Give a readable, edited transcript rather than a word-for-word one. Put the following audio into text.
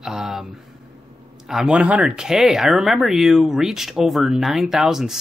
On 100K, I remember you reached over 9,000